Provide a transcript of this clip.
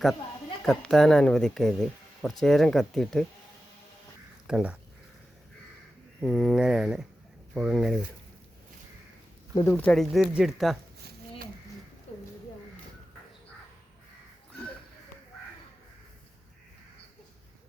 കത്താൻ അനുവദിക്കരുത്. കുറച്ച് നേരം കത്തിയിട്ട് കണ്ട ഇങ്ങനെയാണ് പുക ഇങ്ങനെ വരും. ഇത് പിടിച്ചാടി, ഇത് എടുത്താ.